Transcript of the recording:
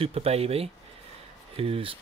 Super Baby, who's